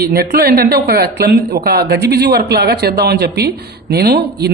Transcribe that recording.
నెట్లో ఏంటంటే ఒక గజిబిజి వర్క్ లాగా చేద్దామని చెప్పి నేను ఈ